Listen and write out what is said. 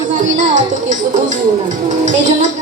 জানি না, অত কিছু বুঝিও না, এই জন্য।